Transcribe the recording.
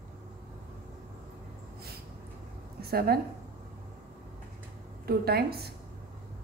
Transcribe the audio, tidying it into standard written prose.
7 2 times.